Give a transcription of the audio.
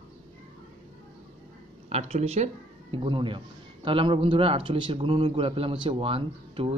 48-এর গুণনীয়ক। তাহলে আমরা বন্ধুরা 48-এর গুণনীয়কগুলো পেলাম হচ্ছে 1, 2,